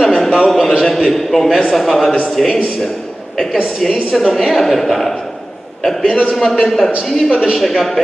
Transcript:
Fundamental quando a gente começa a falar de ciência é que a ciência não é a verdade. É apenas uma tentativa de chegar